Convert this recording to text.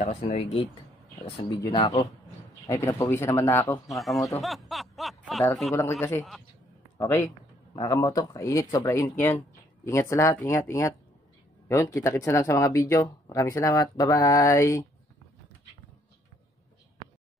Ako sa Noy Gate. Tapos ng video na ako. Ay, pinagpawisan naman na ako, mga kamoto. Darating ko lang rin kasi. Okay, mga kamoto, kainit, sobra init ngayon. Ingat sa lahat, ingat, ingat. Yun, kita-kits na lang sa mga video. Maraming salamat. Bye-bye!